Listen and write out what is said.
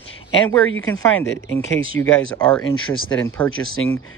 and where you can find it in case you guys are interested in purchasing.